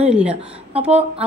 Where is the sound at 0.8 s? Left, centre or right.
Right.